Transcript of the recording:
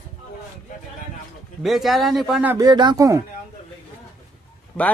બે ચારાની પાના બે ડાંકું.